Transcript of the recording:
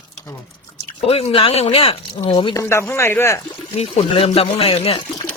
ครับผม โอ้ยมึงล้างอย่างวะเนี่ยโอ้โหมีดำๆข้างในด้วย มีขุ่นเลยดำๆข้างในวะเนี่ย